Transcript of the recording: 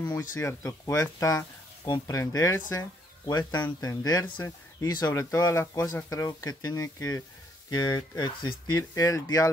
Muy cierto, cuesta comprenderse, cuesta entenderse y sobre todas las cosas creo que tiene que existir el diálogo.